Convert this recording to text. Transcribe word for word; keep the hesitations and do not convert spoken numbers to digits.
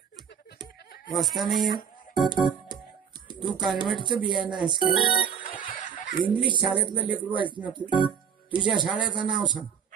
वाचता नाही येत? तू कॉन्व्हेंटचं बियाणं आहेस का? इंग्लिश शाळेतलं लेकरू आहेस ना तू? तुझ्या शाळेचं नाव सांग.